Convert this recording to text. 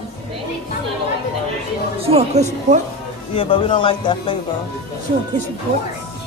She want crispy pork? Yeah, but we don't like that flavor. She want crispy pork?